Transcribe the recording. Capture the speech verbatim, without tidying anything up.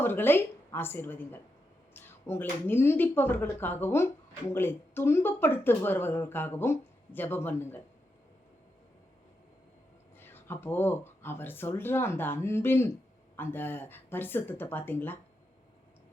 சபிப்பவர்களை ஆசீர்வதிங்கள். உங்களை நிந்திப்பவர்களுக்காகவும் உங்களை துன்பப்படுத்துபவர்களுக்காகவும் ஜெபம் பண்ணுங்கள். அப்போ அவர் சொல்ற அந்த அன்பின் அந்த பரிசுத்தத்தை பார்த்தீங்களா?